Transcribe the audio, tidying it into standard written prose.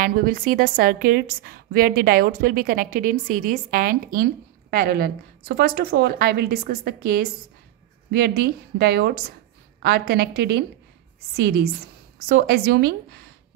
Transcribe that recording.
And we will see the circuits where the diodes will be connected in series and in parallel. So first of all, I will discuss the case where the diodes are connected in series. So assuming